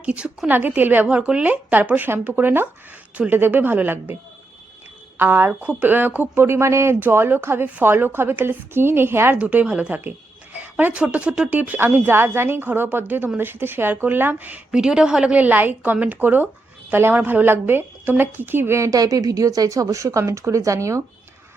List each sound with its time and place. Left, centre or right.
0.0 s a woman's voice: centre
5.5 s speech: centre
9.4 s a woman's voice: centre
14.7 s a woman's voice: centre; by 21.0 s right